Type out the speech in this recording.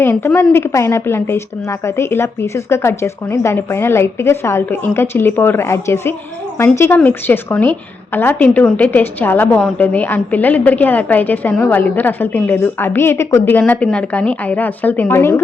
ఎంతమందికి పైనాపిల్ అంటే ఇష్టం? నాకైతే ఇలా పీసెస్గా కట్ చేసుకొని దానిపైన లైట్గా సాల్ట్ ఇంకా chilli powder add చేసి మంచిగా మిక్స్ చేసుకొని అలా తింటూ ఉంటే టేస్ట్ చాలా బాగుంటుంది. అండ్ పిల్లలిద్దరికీ అలా ట్రై చేశాను, వాళ్ళిద్దరు అసలు తినలేదు. అభి అయితే కొద్దిగా తిన్నాడు కానీ ఐరా అస్సలు తినలేదు.